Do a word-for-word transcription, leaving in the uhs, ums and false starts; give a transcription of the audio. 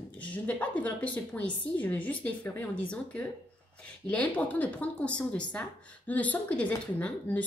Je ne vais pas développer ce point ici, je vais juste l'effleurer en disant que il est important de prendre conscience de ça. Nous ne sommes que des êtres humains, nous ne